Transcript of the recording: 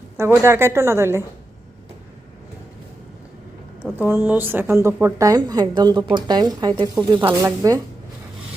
তারপর ওইটা আর কাটো না তাহলে। তো তরমুজ এখন দুপুর টাইম, একদম দুপুর টাইম, খাইতে খুবই ভালো লাগবে।